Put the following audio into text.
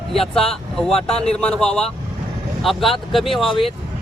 याचा वाटा निर्माण व्हावा, अपघात कमी व्हावेत.